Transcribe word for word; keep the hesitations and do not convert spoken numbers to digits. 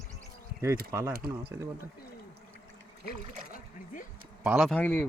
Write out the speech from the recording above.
এই তো পালা এখনো আছে যে বলটা, পালা থাকলে।